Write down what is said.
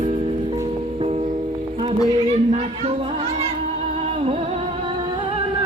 अरे नाखवा हो.